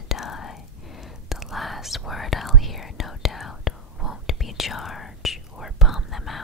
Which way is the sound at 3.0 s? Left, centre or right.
Left.